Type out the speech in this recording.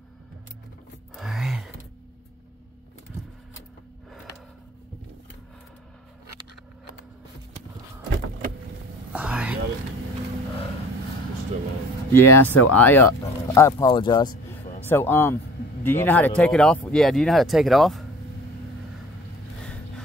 All right. All right. It's still on. Yeah, so I apologize. So, do you know how to take it off? Yeah, do you know how to take it off?